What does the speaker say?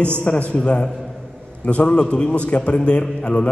Nuestra ciudad, nosotros lo tuvimos que aprender a lo largo.